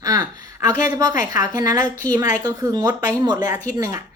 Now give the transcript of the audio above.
เอาแค่เฉพาะไข่ขาวแค่นั้นแล้วครีมอะไรก็คืองดไปให้หมดเลยอาทิตย์หนึ่งอะ